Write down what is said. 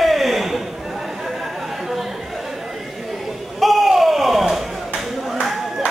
4.